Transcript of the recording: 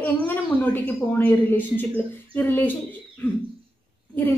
എങ്ങനെ മുന്നോട്ടേക്ക് പോകണം ഈ റിലേഷൻഷിപ്പിൽ, ഈ